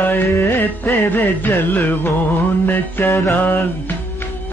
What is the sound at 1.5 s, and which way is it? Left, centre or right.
Mantra, left.